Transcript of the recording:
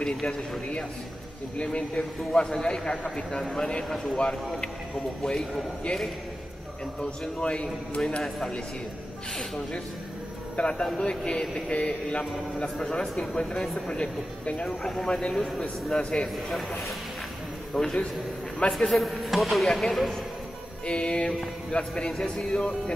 Brinde asesorías. Simplemente tú vas allá y cada capitán maneja su barco como puede y como quiere, entonces no hay nada establecido. Entonces, tratando de que las personas que encuentran este proyecto tengan un poco más de luz, pues nace esto, ¿cierto? Entonces, más que ser motoviajeros, la experiencia ha sido